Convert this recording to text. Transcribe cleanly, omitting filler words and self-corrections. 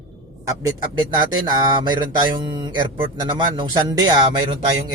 Update natin, mayroon tayong airport na naman. Nung Sunday, mayroon tayong